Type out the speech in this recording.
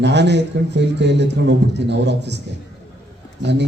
ನಾನೇ ಎತ್ಕೊಂಡು ಫೈಲ್ ಕೈಯಲ್ಲಿ ಎತ್ಕೊಂಡು ಹೋಗ್ಬಿಡ್ತೀನಿ ಅವ್ರ ಆಫೀಸ್ಗೆ. ನನಗೆ.